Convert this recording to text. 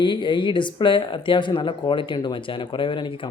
ഈ ഡിസ്പ്ലേ അത്യാവശ്യം നല്ല ക്വാളിറ്റി ഉണ്ട് മച്ചാനെ. കുറേ പേര് എനിക്ക്.